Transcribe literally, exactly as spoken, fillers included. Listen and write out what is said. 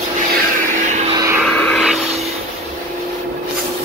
(no speech)